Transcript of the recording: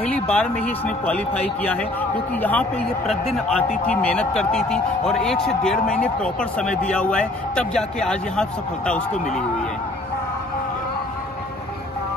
पहली बार में ही इसने क्वालिफाई किया है, क्योंकि यहाँ पे ये प्रतिदिन आती थी, मेहनत करती थी और 1 से 1.5 महीने प्रॉपर समय दिया हुआ है, तब जाके आज यहाँ सफलता उसको मिली हुई है।